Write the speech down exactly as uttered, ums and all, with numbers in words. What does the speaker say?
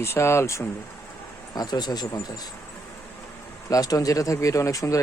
বিশাল সুন্দর, মাত্র ছয়শো পঞ্চাশ। লাস্ট ওয়ান যেটা থাকবে, এটা অনেক সুন্দর।